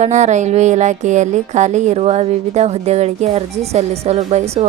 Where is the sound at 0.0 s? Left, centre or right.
Centre.